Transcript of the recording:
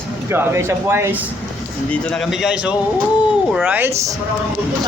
Bagay sa buwais. Nandito na kami, guys. Oh, right.